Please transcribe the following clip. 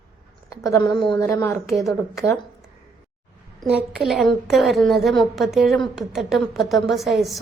അപ്പോൾ നമ്മൾ 3.5 മാർക്ക് ചെയ്ത് കൊടുക്കുക. നെക്ക് ലെങ്ത്ത് വരുന്നത് 37, 38, 39 സൈസ്.